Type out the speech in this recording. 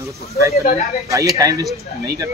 को सब्सक्राइब कर लेना। तो आइए टाइम वेस्ट नहीं करते।